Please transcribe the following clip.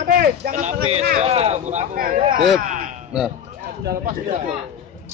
Habis, jangan habis. Sip. Nah. Sudah lepas dia.